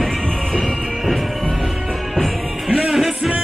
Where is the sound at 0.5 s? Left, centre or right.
Centre.